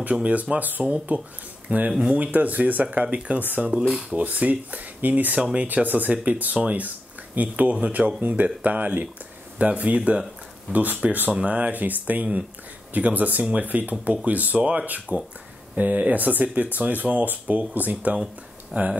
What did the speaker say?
De um mesmo assunto, né, muitas vezes acabe cansando o leitor. Se inicialmente essas repetições em torno de algum detalhe da vida dos personagens têm, digamos assim, um efeito um pouco exótico, essas repetições vão aos poucos, então,